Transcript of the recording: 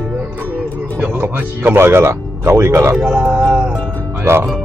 開始咁耐㗎啦，9個月㗎啦。㗎啦。嗱。